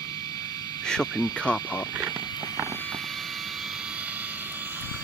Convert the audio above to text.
Shopping car park.